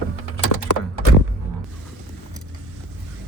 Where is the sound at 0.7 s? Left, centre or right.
Left.